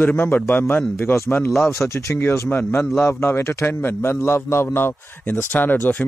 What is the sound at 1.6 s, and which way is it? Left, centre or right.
Speech, left.